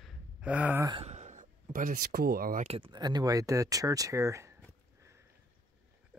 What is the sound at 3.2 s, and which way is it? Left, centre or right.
Speech, right.